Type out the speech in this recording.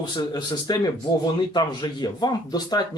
В системі, бо вони там вже є. Вам достатньо.